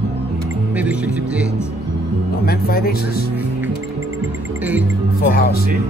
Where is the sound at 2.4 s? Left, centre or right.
Left.